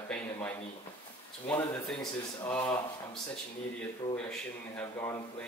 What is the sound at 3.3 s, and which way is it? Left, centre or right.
A man's voice, centre.